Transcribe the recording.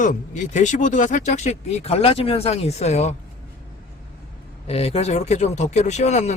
이 대시보드가 살짝씩 이 갈라짐 현상이 있어요. 예, 그래서 이렇게 좀 덮개로 씌워놨는데.